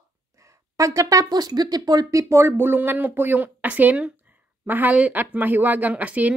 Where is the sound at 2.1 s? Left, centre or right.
Right.